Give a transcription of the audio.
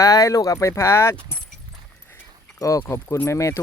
ลูกเอาไปพัก ก็ขอบคุณแม่ๆทุก